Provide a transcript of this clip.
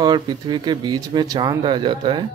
और पृथ्वी के बीच में चांद आ जाता है।